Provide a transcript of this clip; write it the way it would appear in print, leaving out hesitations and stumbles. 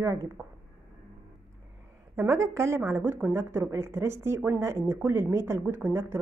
يعجبكم. لما اجي اتكلم على good conductor of electricity، قلنا ان كل ال metal good conductor.